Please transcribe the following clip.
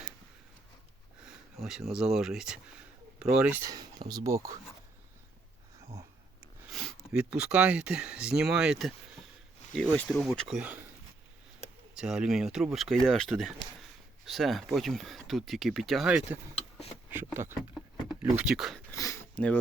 Ось воно заложується. Прорізь там збоку. О. Відпускаєте, знімаєте і ось трубочкою. Ця алюмінієва трубочка йде аж туди. Все, потім тут тільки підтягаєте, щоб так люфтик.